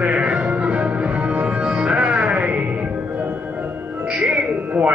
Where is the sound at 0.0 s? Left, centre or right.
Right.